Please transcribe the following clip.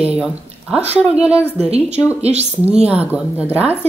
Aš rugeles daryčiau iš sniego, nedrąsiai.